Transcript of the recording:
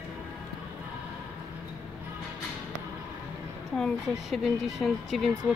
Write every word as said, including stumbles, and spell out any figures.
Tam za siedemdziesiąt dziewięć złotych.